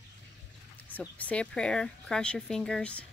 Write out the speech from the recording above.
So say a prayer, cross your fingers.